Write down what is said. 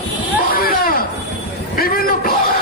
কর্মীরা বিভিন্ন।